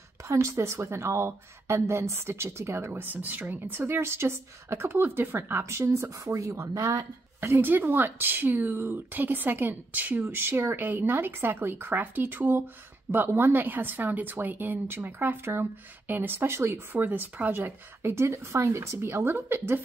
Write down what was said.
Punch this with an awl and then stitch it together with some string. And so there's just a couple of different options for you on that. And I did want to take a second to share a not exactly crafty tool, but one that has found its way into my craft room, and especially for this project, I did find it to be a little bit difficult.